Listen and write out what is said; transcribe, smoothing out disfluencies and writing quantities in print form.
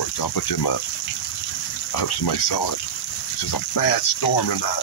I'll put them up. I hope somebody saw it. This is a bad storm tonight.